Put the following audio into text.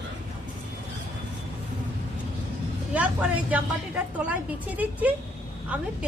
দেওয়ার পরে এই জামবাটিটার তলায় বিছিয়ে দিচ্ছি আমি।